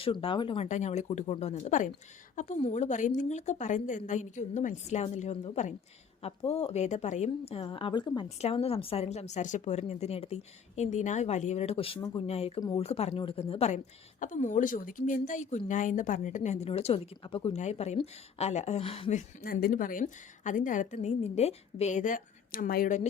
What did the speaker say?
ഉണ്ടാവുമല്ലോ വേണ്ട ഞാൻ അവളെ കൂട്ടിക്കൊണ്ടുവന്നത് പറയും. അപ്പോൾ മോള് പറയും, നിങ്ങൾക്ക് പറയുന്നത് എന്താ, എനിക്കൊന്നും മനസ്സിലാവുന്നില്ല എന്ന് പറയും. അപ്പോൾ വേദ പറയും, അവൾക്ക് മനസ്സിലാവുന്ന സംസാരങ്ങൾ സംസാരിച്ച പോരെ നന്ദിനിയെടുത്തി, എന്തിനാ വലിയവരുടെ കുശുമം കുഞ്ഞായിക്ക് മോൾക്ക് പറഞ്ഞു കൊടുക്കുന്നത് പറയും. അപ്പോൾ മോള് ചോദിക്കും, എന്താ ഈ കുഞ്ഞായി എന്ന് പറഞ്ഞിട്ട് നന്ദിനോട് ചോദിക്കും. അപ്പോൾ കുഞ്ഞായി പറയും, അല്ല നന്ദിനി പറയും, അതിന്റെ അർത്ഥം നീ നിന്റെ വേദ അമ്മായിയോട് തന്നെ.